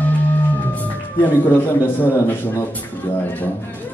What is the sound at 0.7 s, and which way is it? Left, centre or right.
A man's voice, left.